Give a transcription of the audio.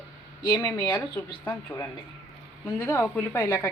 ఏమేమి వేయాలో చూపిస్తాను చూడండి. ముందుగా ఒక ఉల్లిపాయ ఇలా కట్.